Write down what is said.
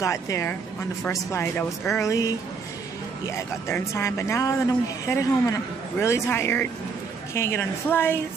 Got there on the first flight. That was early. Yeah, I got there in time, but now that I'm headed home and I'm really tired. Can't get on the flight.